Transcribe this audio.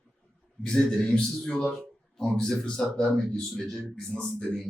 Bize deneyimsiz diyorlar ama bize fırsat vermediği sürece biz nasıl deneyimli